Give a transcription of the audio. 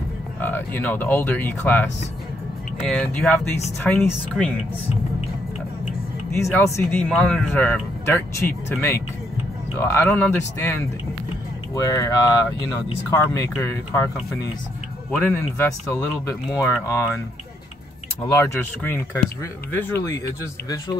You know, the older E-Class. And you have these tiny screens. These LCD monitors are dirt cheap to make. So I don't understand where, you know, these car companies wouldn't invest a little bit more on a larger screen, because visually, it just